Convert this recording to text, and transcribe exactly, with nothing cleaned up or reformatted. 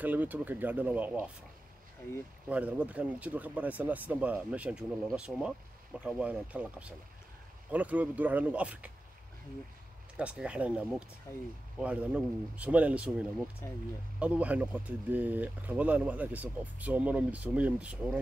Labiyo tobanka gaadhana waa waa afra. Haye. Waxaa dhahdaa waddankan jadwal ka barhaysanaa, sidan baa meeshaan joogno looga soomaa, marka waa inaan tan la qabsanaa. Qolo kale way duraa, anagu Africa Haye. kaas kaga xidhaynaa moogta. Haye. Waxaa dhahdaa anagu Soomaaliya la soomaynaa moogta. Aad iyo Adu waxay noqotay dee Rabadaan waxaad arkaysa qof soomanoo mid soomaya, mid suxuuran.